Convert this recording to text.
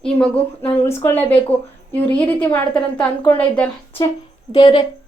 ಈ ಮಗು ನಾನು ಉಳಿಸ್ಕೊಳ್ಳೇಬೇಕು. ಇವ್ರು ಈ ರೀತಿ ಮಾಡ್ತಾರಂತ ಅಂದ್ಕೊಂಡೇ ಇದ್ದಾರೆ. ಛೇ ದೇವ್ರೆ.